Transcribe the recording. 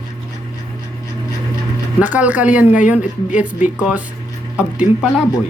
Nakalkal yan ngayon, it's because of Team Palaboy.